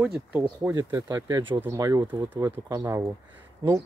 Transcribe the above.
То уходит это опять же вот в мою вот в эту канаву. Ну,